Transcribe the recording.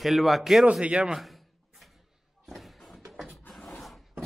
El vaquero se llama.